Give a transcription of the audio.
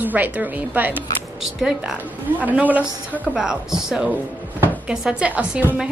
Right through me, but just be like that. I don't know what else to talk about, so I guess that's it. I'll see you when my hair.